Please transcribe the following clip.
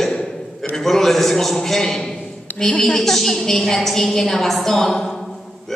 En mi pueblo le decimos un cane. Maybe they had taken a bastón.